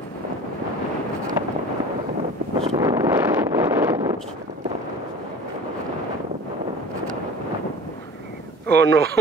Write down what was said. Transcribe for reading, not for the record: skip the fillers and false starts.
Oh no.